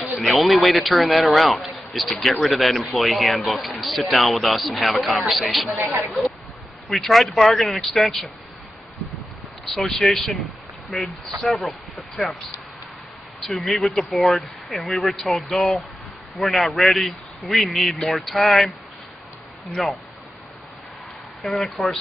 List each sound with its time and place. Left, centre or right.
0.2 s speech: centre
5.8 s speech: right
6.9 s speech: centre
9.7 s speech: centre
13.6 s speech: centre
19.7 s speech: centre
21.4 s speech: centre